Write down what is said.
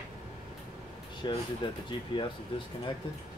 Shows you that the GPS is disconnected.